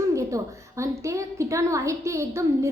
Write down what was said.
घेतं आणि ते किटाणू आहेत ते एकदम.